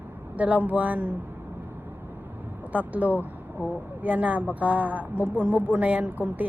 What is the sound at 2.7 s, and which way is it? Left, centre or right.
A woman's voice, right.